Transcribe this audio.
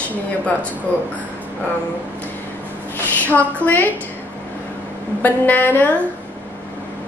Actually about to cook chocolate banana.